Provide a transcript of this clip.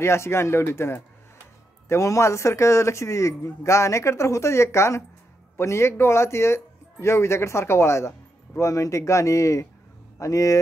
अशी गाणी लावली त्यानं. त्यामुळे माझं सारखं लक्ष गाण्याकडे तर होतंच एक कान, पण एक डोळा ते योगिताकडे सारखा वळायचा. रोमॅन्टिक गाणी आणि.